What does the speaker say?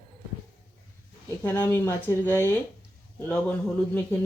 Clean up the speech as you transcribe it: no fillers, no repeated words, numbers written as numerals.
এখানে আমি মাছের গায়ে লবণ হলুদ মেখে।